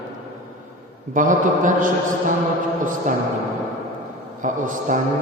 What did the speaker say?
Багато перших стануть останніми, а останні